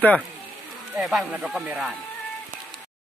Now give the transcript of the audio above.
Ta. Bang la kamera.